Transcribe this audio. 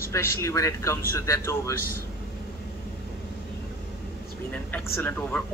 Especially when it comes to death overs. It's been an excellent over.